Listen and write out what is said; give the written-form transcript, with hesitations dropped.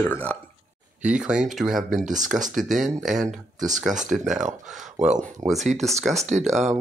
Or not. He claims to have been disgusted then and disgusted now. Well, was he disgusted?